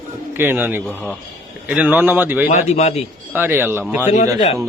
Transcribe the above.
কে না নিব? হ্যাঁ, এটা নর না মাদি ভাই? মাদি, মাদি। আরে আল্লাহ, মাদিটা সুন্দর।